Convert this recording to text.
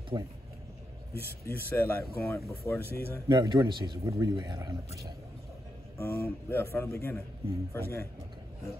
Point? You said like going before the season? No, during the season. When were you at 100%? Yeah, from the beginning. First game. Okay. Yeah.